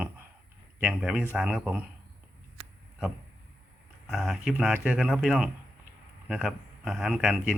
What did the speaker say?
แกงแบบอีสานครับผม ครับ คลิปหน้าเจอกันครับพี่น้อง นะครับ อาหารการกิน